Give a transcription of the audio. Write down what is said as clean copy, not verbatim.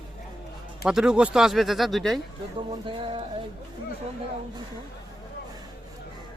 কতটুকু গোস্ত আসবে চাচা দুইটাই? 14 মন থেকে, এই 30 মন থেকে 29 মন।